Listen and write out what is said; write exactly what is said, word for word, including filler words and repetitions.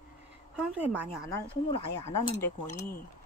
평소에 많이 안 하, 소모를 아예 안 하는데 거의.